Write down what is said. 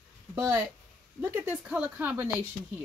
But look at this color combination here.